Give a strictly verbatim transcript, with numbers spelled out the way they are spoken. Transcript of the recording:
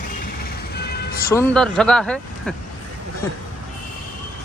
સુંદર જગા હે.